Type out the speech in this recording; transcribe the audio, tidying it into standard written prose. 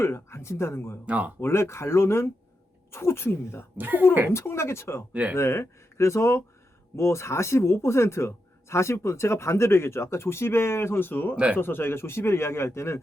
안 친다는 거예요. 아. 원래 갈로는 초구충입니다. 초구를 엄청나게 쳐요. 예. 네. 그래서 뭐 45%, 40% 제가 반대로 얘기했죠. 아까 조시벨 선수 네. 앞서서 저희가 조시벨 이야기할 때는.